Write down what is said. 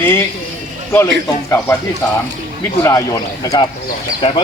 นี้ ก็เลยตรงกับวันที่ 3 มิถุนายนนะครับ แต่